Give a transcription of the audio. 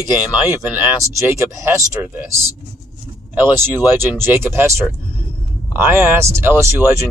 Game, I even asked Jacob Hester this. LSU legend Jacob Hester. I asked LSU legend